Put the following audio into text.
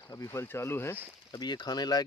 अभी फल चालू है, अभी ये खाने लायक।